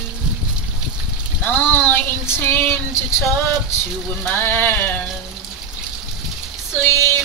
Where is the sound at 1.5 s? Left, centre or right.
Left.